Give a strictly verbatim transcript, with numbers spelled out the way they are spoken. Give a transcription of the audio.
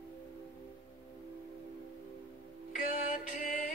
Got.